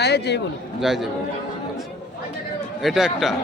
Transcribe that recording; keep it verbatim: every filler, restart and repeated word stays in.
যেই বলুক। যাই যাই বলুক। আচ্ছা। এটা একটা।